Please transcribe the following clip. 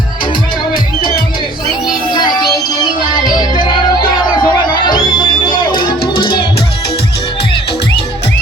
Enjoy হবে, enjoy হবে। কয়দিন থাকে জোয়ারে। ঈদের আনন্দ আমরা সবাই ভাগাভাগি করে নেবো। খুঁজে।